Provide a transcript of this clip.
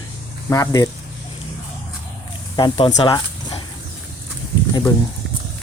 มาอัปเดต การตอนสละ ให้เบิ่ง